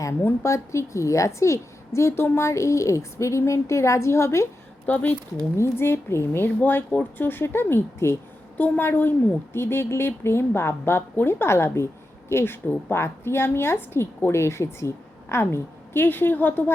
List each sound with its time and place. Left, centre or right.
0.4 s a woman's voice: left
4.9 s a woman's voice: left
5.5 s a woman's voice: left
6.6 s speech: left
8.5 s a woman's voice: left
9.5 s a woman's voice: left